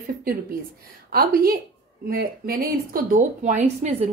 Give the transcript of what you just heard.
50 rupees. अब ये मैंने इसको दो पॉइंट्स में ज़रूर।